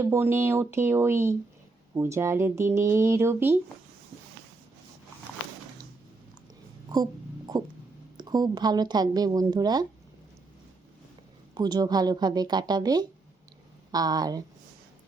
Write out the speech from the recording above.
বনে ওঠে ওই পূজার দিনে রবি। খুব খুব খুব ভালো থাকবে বন্ধুরা, পুজো ভালোভাবে কাটাবে। আর।